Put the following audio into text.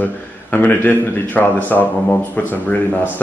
I'm going to definitely try this out. My mom's put some really nice stuff.